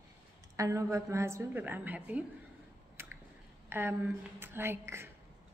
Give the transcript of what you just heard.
I don't know about my husband, but I'm happy. Like,